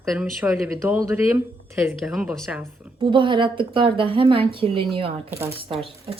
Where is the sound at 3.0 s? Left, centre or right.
Right.